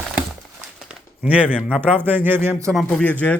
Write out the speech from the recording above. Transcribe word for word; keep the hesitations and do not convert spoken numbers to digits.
Nie wiem, naprawdę nie wiem, co mam powiedzieć.